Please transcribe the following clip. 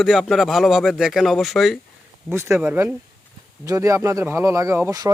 যদি আপনারা ভালোভাবে দেখেন অবশ্যই বুঝতে পারবেন। যদি আপনাদের ভালো লাগে অবশ্যই।